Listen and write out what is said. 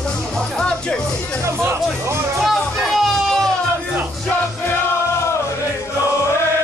Campioni! Campioni!